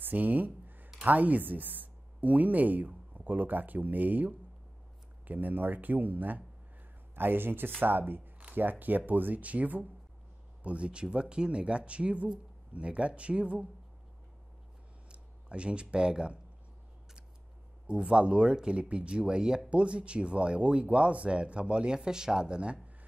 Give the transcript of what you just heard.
Sim. Raízes, 1,5. Vou colocar aqui o meio, que é menor que 1, né? Aí a gente sabe que aqui é positivo, positivo aqui, negativo, negativo. A gente pega o valor que ele pediu aí, é positivo, ó, ou igual a zero. Então a bolinha é fechada, né?